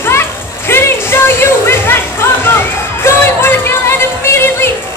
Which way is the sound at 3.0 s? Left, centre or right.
Left.